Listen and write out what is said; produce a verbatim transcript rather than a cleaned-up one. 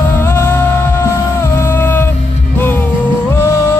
Oh, oh, oh.